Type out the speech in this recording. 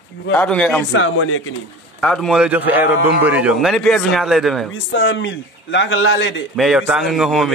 Aatu ngay am fii. Pur sang moo nekk nii. Aatu moo lay jox fi ay rot ba mu bëri jom. Nga ni paire bi ñaata lay demee? 800 000 laa ko laalee de. Mais yow tàng nga xoomi.